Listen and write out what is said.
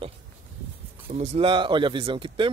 Vamos lá, olha a visão que temos.